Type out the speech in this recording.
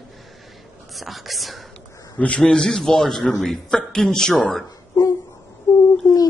It sucks. Which means these vlogs are going to be freaking short.